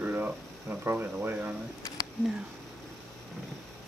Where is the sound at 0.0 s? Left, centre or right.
Right.